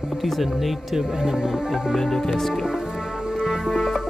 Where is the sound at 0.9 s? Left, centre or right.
Centre.